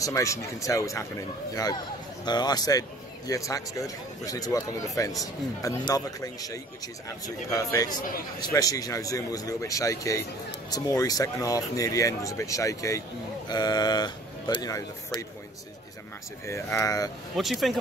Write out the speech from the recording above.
Transformation you can tell is happening. You know, I said the attack's good. We just need to work on the defence. Another clean sheet, which is absolutely perfect. Especially, you know, Zouma was a little bit shaky. Tomori second half near the end was a bit shaky. But you know, the 3 points is a massive hit. What do you think?